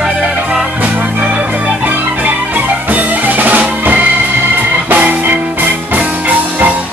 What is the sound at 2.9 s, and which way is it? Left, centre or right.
Music, right.